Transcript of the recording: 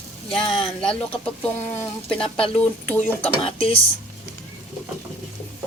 Yan, lalo ka pa pong pinapaluto yung kamatis.